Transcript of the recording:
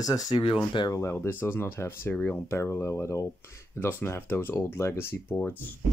This has serial and parallel. This does not have serial and parallel at all. It doesn't have those old legacy ports.